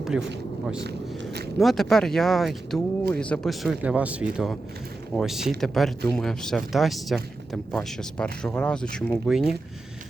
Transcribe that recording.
Ось. Ну а тепер я йду і записую для вас відео. Ось, і тепер, думаю, все вдасться. Тим паче з першого разу, чому би і ні.